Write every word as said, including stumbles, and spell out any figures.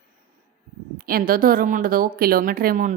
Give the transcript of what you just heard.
ఎంతో దూరం ఉండదు, ఒక కిలోమీటర్ ఏమో.